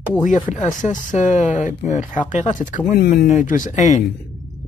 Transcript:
وهي في الأساس في الحقيقة تتكون من جزئين.